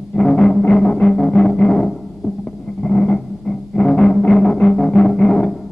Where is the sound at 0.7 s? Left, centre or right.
Centre.